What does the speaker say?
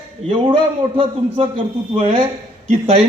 एवढं मोठं तुमचं कर्तृत्व आहे की ताई.